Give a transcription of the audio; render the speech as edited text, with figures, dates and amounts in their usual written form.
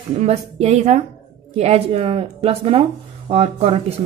बस यही था कि एज प्लस बनाओ और कॉर्नर पीस।